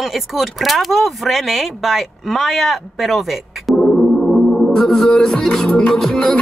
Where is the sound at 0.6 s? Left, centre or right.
Centre.